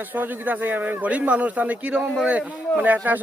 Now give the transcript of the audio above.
সহযোগিতা আছে, গরিব মানুষ, তাহলে কিরকম ভাবে মানে একটা।